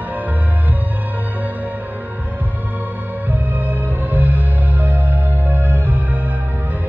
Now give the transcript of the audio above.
(no speech)